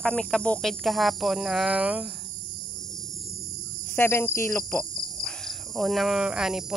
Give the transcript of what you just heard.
Kami kabukid kahapon ng 7 kilo po. Unang ani po.